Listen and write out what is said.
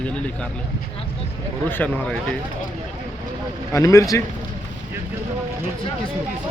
गेलेली कारले, Russian variety. आणि मिरची? मिरची 30.